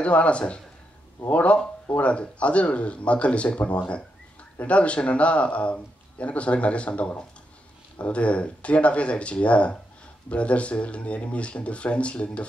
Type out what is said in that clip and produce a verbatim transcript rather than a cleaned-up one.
எதுவும் வேணாம் சார். ஓடும் ஓடாது அது மக்கள் டிசைட் பண்ணுவாங்க. ரெண்டாவது விஷயம் என்னென்னா, எனக்கும் சாருக்கு நிறைய சண்டை வரும். அதாவது three and half years ஆகிடுச்சு இல்லையா, பிரதர்ஸுலேருந்து எனிமீஸ்லேருந்து ஃப்ரெண்ட்ஸ்லேருந்து.